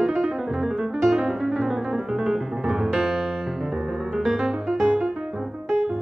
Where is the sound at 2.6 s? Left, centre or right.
Centre.